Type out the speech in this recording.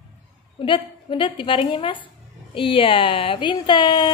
Udah diparingi, Mas. Iya, pinter.